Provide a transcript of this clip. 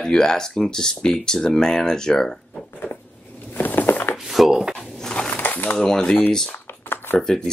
You asking to speak to the manager. Cool. Another one of these for 50